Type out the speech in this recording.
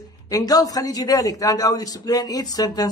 Engulf خليجي dialect, and I will explain each sentence.